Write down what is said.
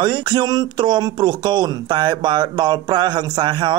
យខ្ញុំទ្រាំព្រោះកូន តែបើដល់ប្រើហិង្សាហើយ។